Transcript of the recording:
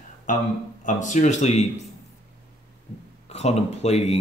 I'm seriously contemplating.